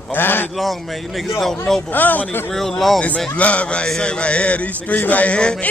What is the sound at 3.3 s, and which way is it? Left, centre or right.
A man's voice, left.